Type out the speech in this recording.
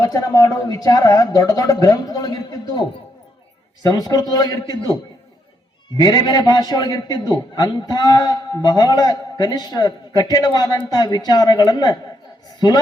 ಪ್ರವಚನ ಮಾಡೋ ವಿಚಾರ ದೊಡ್ಡ ದೊಡ್ಡ ಗ್ರಂಥದೊಳಗೆ ಇರ್ತಿದ್ದು, ಸಂಸ್ಕೃತದೊಳಗೆ ಇರ್ತಿದ್ದು, ಬೇರೆ ಬೇರೆ ಭಾಷೆಯೊಳಗೆ ಇರ್ತಿದ್ದು. ಅಂಥ ಬಹಳ ಕನಿಷ್ಠ ಕಠಿಣವಾದಂತಹ ವಿಚಾರಗಳನ್ನ ಸುಲಭ.